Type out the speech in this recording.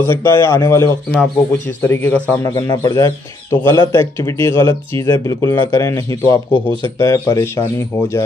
हो सकता है आने वाले वक्त में आपको कुछ इस तरीके का सामना करना पड़ जाए। तो गलत एक्टिविटी, गलत चीज़ें बिल्कुल ना करें, नहीं तो आपको हो सकता है परेशानी हो जाए।